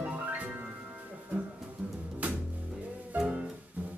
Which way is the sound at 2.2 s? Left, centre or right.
Right.